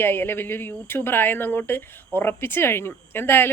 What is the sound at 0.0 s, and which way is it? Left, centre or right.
Speech, left.